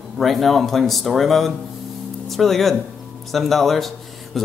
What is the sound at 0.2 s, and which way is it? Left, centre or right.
Speech, centre.